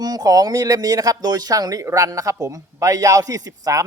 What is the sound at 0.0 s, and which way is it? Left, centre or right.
Speech, right.